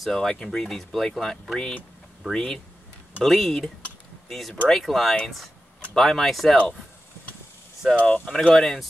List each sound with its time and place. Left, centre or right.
0.0 s speech: centre
7.9 s speech: left
8.3 s speech: centre